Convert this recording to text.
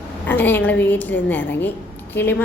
അങ്ങനെ ഞങ്ങൾ വീട്ടിൽ നിന്ന് ഇറങ്ങി കിളിമ.